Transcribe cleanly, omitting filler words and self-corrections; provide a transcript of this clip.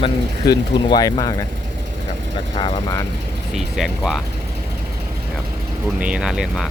มันคืนทุนไวมากนะครับ ราคาประมาณ 400,000 กว่า นะครับรุ่นนี้น่าเล่นมาก